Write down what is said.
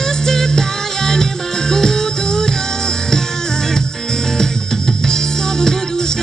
Без тебя я не могу, дуреха. Снова буду ждать.